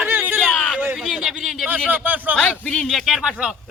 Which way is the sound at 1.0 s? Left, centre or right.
Centre.